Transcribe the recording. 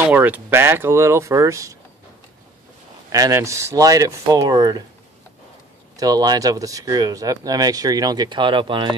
Where it's back a little first, and then slide it forward till it lines up with the screws. That makes sure you don't get caught up on any